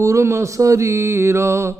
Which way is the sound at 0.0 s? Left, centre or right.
Right.